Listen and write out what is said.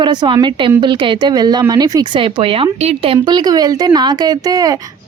స్వామి టెంపుల్కి అయితే వెళ్దామని ఫిక్స్ అయిపోయాం. ఈ టెంపుల్కి వెళ్తే నాకైతే